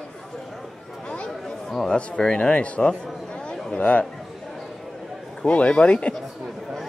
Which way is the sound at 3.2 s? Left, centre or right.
Centre.